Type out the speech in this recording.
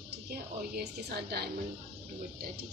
ठीक है। और ये इसके साथ डायमंड दुपट्टा है, ठीक।